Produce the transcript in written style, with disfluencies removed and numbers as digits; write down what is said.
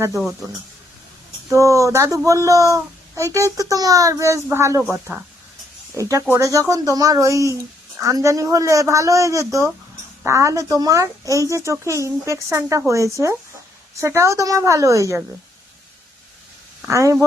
তো হতো না। তো দাদু বলল, এইটাই তো তোমার বেশ ভালো কথা, এটা করে যখন তোমার ওই আমজানি হলে ভালো হয়ে যেত, তাহলে তোমার এই যে চোখে ইনফেকশানটা হয়েছে সেটাও তোমার ভালো হয়ে যাবে। আমি।